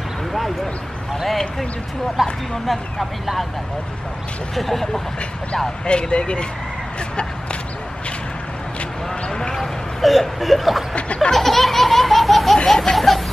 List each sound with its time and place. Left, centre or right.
2.2 s speech: centre
4.6 s speech: centre
5.9 s speech: left
9.3 s basketball bounce: left
9.6 s speech: centre
11.3 s laughter: centre
12.6 s baby laughter: centre